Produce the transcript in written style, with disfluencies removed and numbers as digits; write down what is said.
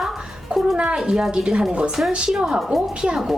코로나 이야기를 하는 것을 싫어하고 피하고.